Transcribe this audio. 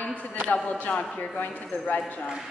To the double jump, you're going to the red jump.